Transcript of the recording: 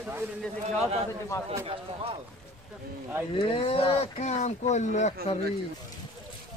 এ কাম করলো একসারি।